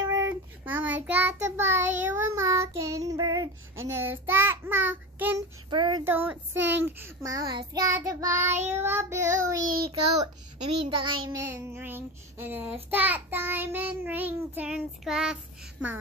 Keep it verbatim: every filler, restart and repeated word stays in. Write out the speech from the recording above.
Bird, Mama's got to buy you a mockingbird. And if that mockingbird don't sing, Mama's got to buy you a bluey goat. I mean diamond ring. And if that diamond ring turns glass, Mama.